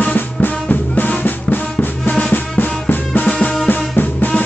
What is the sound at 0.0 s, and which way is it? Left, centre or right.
Music, left.